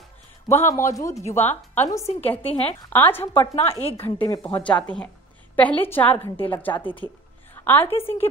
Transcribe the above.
वहां मौजूद युवा अनु सिंह कहते हैं, आज हम पटना 1 घंटे में पहुंच जाते हैं, पहले 4 घंटे लग जाते थे। आरके सिंह के।